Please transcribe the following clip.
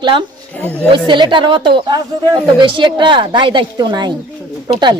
দেখলাম ওই ছেলেটার অত অত বেশি একটা দায় দায়িত্ব নাই টোটালি।